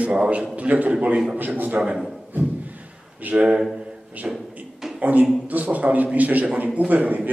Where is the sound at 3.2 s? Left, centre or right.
Right.